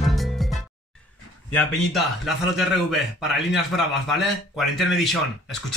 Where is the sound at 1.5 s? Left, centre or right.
Centre.